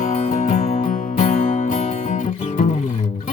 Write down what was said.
(no speech)